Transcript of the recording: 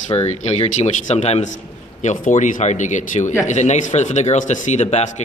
For your team, which sometimes 40 is hard to get to. Yeah. Is it nice for the girls to see the basket?